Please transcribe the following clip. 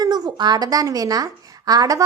నువ్వు ఆడదానివేనా?